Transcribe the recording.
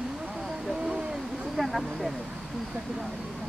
石じゃなくて。